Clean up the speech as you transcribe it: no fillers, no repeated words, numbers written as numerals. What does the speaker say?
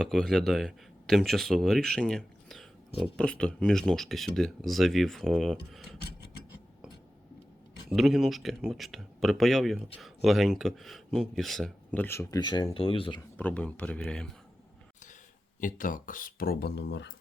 Так виглядає тимчасове рішення. Просто між ножки сюди завів другі ножки, бачите, припаяв його легенько. Ну і все. Далі включаємо телевізор, пробуємо, перевіряємо. І так, спроба номер.